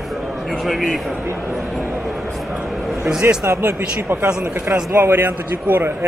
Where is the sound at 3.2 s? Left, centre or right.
Right.